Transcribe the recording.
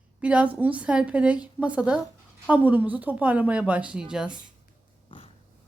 Biraz un serperek masada hamurumuzu toparlamaya başlayacağız.